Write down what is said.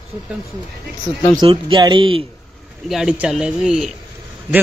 सुतम suit गाड़ी, गाड़ी चलेगी।